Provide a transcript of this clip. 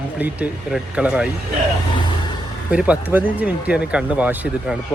Complete red കളറായി. ഒരു 10-15 minute ഞാൻ കണ്ണ് വാഷ് ചെയ്തിട്ടാണ്.